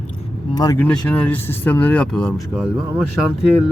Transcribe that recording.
Bunlar güneş enerji sistemleri yapıyorlarmış galiba. Ama şantiye.